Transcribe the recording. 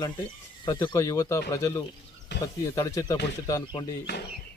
అంటే ప్రతి ఒక్క యువత, ప్రజలు ప్రతి తడి చెత్త పొడి చెత్త అనుకోండి.